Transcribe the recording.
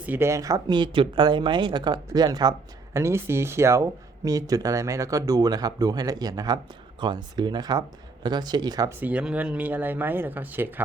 สีแดงครับ มีจุดอะไรไหมแล้วก็เลื่อนครับ อันนี้สีเขียวมีจุดอะไรไหมแล้วก็ดูนะครับ ดูให้ละเอียดนะครับ ก่อนซื้อนะครับ แล้วก็เช็คอีกครับ สีน้ำเงินมีอะไรไหมแล้วก็เช็คครับ